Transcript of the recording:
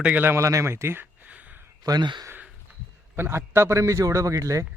कुठे गेला मला नाही माहिती, पण आत्तापर्यंत मी जेवढं बघितलं आहे.